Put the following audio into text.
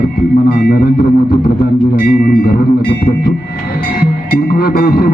మన నరేంద్ర మోదీ ప్రధాని అని మనం గర్వంగా చెప్పుకోవచ్చు. ఇంకొకటి విషయం.